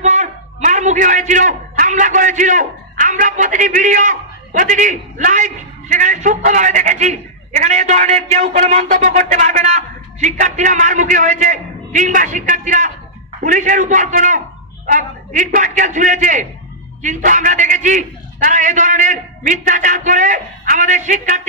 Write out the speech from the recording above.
পর মারমুখী হয়েছিল, হামলা করেছিল। আমরা প্রতিটি ভিডিও, প্রতিটি লাইভ সেখানে সূক্ষ্মভাবে দেখেছি। এখানে এ ধরনের কেউ কোনো মন্তব্য করতে পারবে না শিক্ষার্থীরা মারমুখী হয়েছে কিংবা শিক্ষার্থীরা পুলিশের উপর কোনো ইটপাটকেল ছুঁড়েছে। কিন্তু আমরা দেখেছি তারা এ ধরনের মিথ্যাচার করে আমাদের শিক্ষার্থী।